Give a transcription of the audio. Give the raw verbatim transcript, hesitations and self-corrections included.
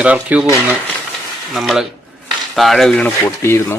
Mirror cube ഒന്ന് നമ്മൾ താഴെ വീണ് പൊട്ടിയിരുന്നു.